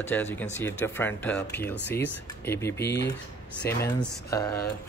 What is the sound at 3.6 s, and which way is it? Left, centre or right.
Speech, centre.